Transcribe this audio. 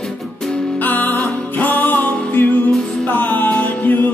I'm confused by you.